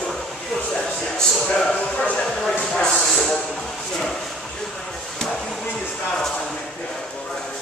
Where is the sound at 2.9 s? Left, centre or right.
Centre.